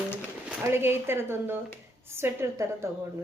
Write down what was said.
ಅವಳಿಗೆ ಈ ಥರದ್ದೊಂದು ಸ್ವೆಟರ್ ಥರ ತಗೊಂಡ್ವಿ.